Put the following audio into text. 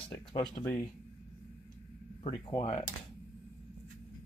It's supposed to be pretty quiet.